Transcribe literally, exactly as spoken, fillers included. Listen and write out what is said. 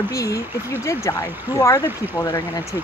B, if you did die, who Yeah. are the people that are gonna take